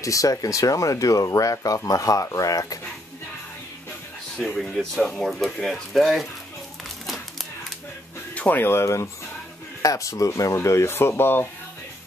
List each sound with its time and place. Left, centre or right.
0.0 s speech: left
4.6 s speech: centre
8.4 s speech: left
10.5 s speech: left